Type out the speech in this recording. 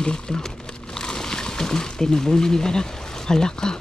Dito. Ito, tinabunan nila na. Hala ka.